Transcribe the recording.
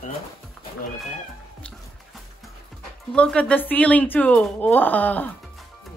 Huh? You want a pet? Look at the ceiling too. Wow.